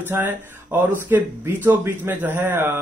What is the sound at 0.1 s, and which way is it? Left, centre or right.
Speech, right.